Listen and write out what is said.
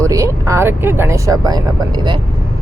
6ಕ್ಕೆ ಗಣೇಶ ಹಬ್ಬ ಏನೋ ಬಂದಿದೆ.